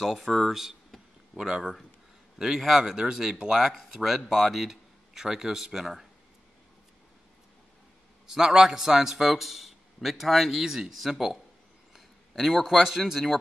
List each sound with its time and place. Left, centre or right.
0.0 s speech: centre
1.3 s a man's voice: centre
8.3 s a man's voice: centre